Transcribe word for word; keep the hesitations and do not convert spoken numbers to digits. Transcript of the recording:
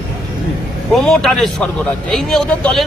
প্রমোটারের স্বর্গরাজ্য। এই নিয়ে ওদের দলের।